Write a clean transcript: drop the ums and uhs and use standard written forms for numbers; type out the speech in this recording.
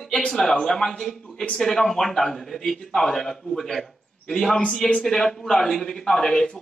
X लगा हुआ है, मान लीजिए x के जगह हम 1 डाल देते हैं तो ये कितना हो जाएगा, 2 हो जाएगा। यदि हम इसी x के जगह 2 डाल देंगे तो कितना हो जाएगा,